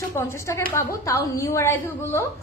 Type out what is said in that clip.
50 টাকায় পাবো, তাও নিউ অ্যারাইভেল গুলো।